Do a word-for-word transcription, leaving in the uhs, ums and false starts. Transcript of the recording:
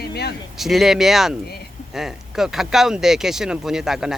진례면. 예, 그 가까운 데 계시는 분이다거나.